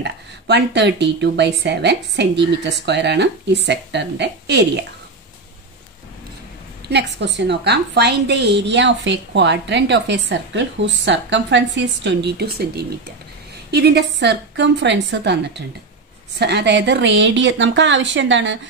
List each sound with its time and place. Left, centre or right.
0.0 s a woman's voice: right
6.9 s a woman's voice: right